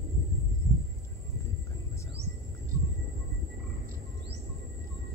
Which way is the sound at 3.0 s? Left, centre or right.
Right.